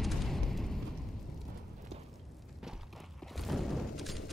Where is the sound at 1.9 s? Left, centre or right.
Centre.